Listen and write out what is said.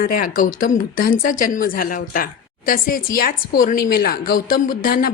गौतम बुद्धांचा जन्म झाला होता. तसेच याच पौर्णिमेला गौतम बुद्धांना.